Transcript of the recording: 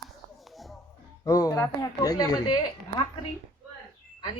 हो. तर आता ह्या या की घरी. टोपल्यामध्ये भाकरी आणि